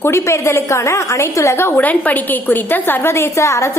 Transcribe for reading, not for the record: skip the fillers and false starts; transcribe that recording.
குடிபெயர்தலுக்கான அனைத்துலக உடன்படிக்கை குறித்த சர்வதேச அரசு.